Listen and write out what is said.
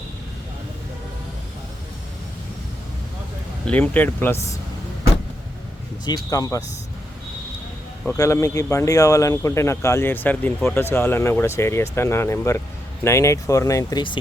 Limited plus Jeep Compass. ఒకవేళ మీకు ఈ బండి కావాలనుకుంటే నాకు కాల్ చేయరు సార్. దీని ఫొటోస్ కావాలన్నా కూడా షేర్ చేస్తాను. నా నెంబర్ 98493.